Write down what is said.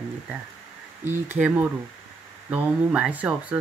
이 개모루 너무 맛이 없어서.